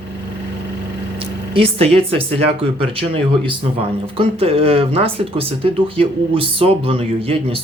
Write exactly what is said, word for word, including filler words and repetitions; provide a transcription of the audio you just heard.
І стається всілякою причиною його існування. В конте... Внаслідку Святий Дух є уособленою єдністю.